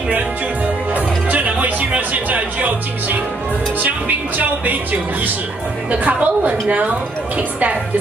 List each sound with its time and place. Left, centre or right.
0.9 s music: right
3.8 s a woman's voice: right